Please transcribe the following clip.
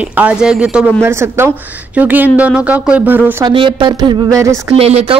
आ जाएगी तो मैं मर सकता हूँ, क्योंकि इन दोनों का कोई भरोसा नहीं है। पर फिर भी मैं रिस्क ले लेता हूँ।